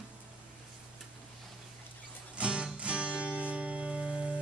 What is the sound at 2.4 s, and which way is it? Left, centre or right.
Music, right.